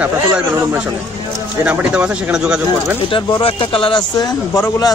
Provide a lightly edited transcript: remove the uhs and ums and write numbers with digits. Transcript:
আপনারা চলে আসবেন নূর ম্যানশনে, যে নাম্বারটি দেওয়া আছে সেখানে যোগাযোগ করবেন। এটার বড় একটা কালার আছে, বড়গুলো।